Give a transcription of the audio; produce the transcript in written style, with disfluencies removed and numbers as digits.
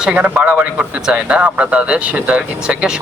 সেখানে বাড়াবাড়ি করতে চাই না, আমরা তাদের সেটার ইচ্ছাকে।